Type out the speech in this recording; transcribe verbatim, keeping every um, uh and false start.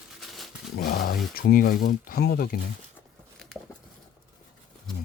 와, 이 종이가 이건 한 무더기네.